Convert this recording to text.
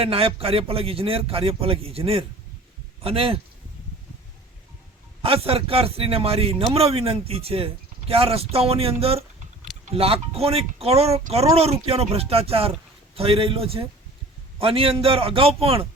નાયબ કાર્યપાલક ઇજનેર, કાર્યપાલક ઇજનેર અને આ સરકારશ્રીને મારી નમ્ર વિનંતી છે કે આ રસ્તાઓની અંદર લાખોની કરોડો કરોડો રૂપિયાનો ભ્રષ્ટાચાર થઈ રહેલો છે. આની અંદર અગાઉ પણ.